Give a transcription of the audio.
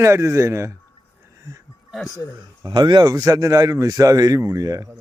Nerede Zeynep? Hami abi bu senden ayrılmıyor. Sana vereyim bunu ya.